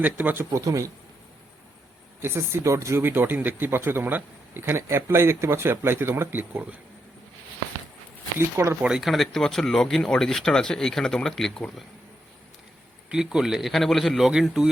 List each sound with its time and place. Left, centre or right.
0.0 s a man's voice: right
0.5 s a man's voice: right
2.2 s speech: right
3.0 s speech: right
8.4 s speech: right
8.8 s speech: centre
13.1 s speech: centre